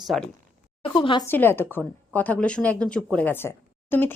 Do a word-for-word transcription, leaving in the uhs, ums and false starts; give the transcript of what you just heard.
Sorry. খুব হাসছিল এতক্ষণ, কথাগুলো শুনে একদম চুপ করে গেছে। তুমি।